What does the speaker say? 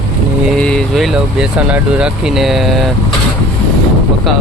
એ જોઈ લઉં, બેસન આડું રાખીને પકા.